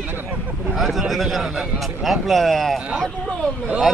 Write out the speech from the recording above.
மாப்பிள்ள.